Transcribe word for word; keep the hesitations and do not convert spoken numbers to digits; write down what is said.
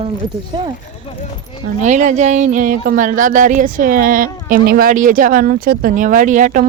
ઘણું બધું છે. અને એલા જાય ને એક અમારા દાદા રહે છે, એમની વાડીએ જવાનું છે, તો ત્યાં વાડીએ આટો.